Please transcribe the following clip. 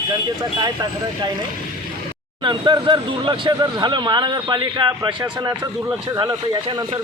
जनतेचा काय तक्रार काय नाही. नंतर जर दुर्लक्ष जर झालं, महानगरपालिका प्रशासनाचं दुर्लक्ष झालं, तर याच्यानंतर.